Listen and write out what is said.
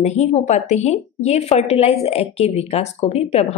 नहीं हो पाते हैं। ये फर्टिलाइज एग के विकास को भी प्रभावित।